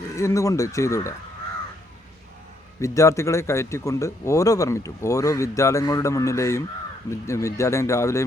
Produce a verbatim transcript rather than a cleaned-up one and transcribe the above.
എന്തുകൊണ്ട് ചെയ്തുകൂടാ? വിദ്യാർത്ഥികളെ കയറ്റിക്കൊണ്ട് ഓരോ പെർമിറ്റും ഓരോ വിദ്യാലയങ്ങളുടെ മുന്നിലെയും വിദ്യാലയം രാവിലെയും.